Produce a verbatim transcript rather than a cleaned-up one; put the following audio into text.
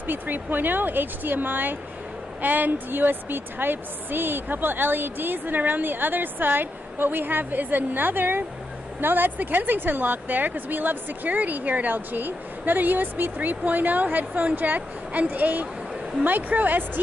B three point oh, H D M I, and U S B Type C. A couple L E Ds, and around the other side, what we have is another, no, that's the Kensington lock there, 'cause we love security here at L G. Another U S B three point oh, headphone jack, and a micro S D.